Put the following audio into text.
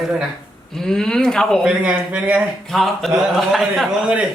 ด้วยนะ อืมครับผม เป็นไง เป็นไง ครับ เอองงกันดิงงกันดิ